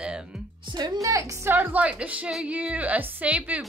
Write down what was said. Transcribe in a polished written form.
them. So next I'd like to show you a Seibu